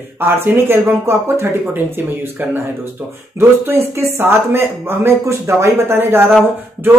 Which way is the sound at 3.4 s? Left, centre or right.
Right.